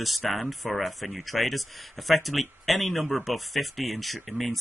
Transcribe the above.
Understand for new traders. Effectively, any number above 50 it means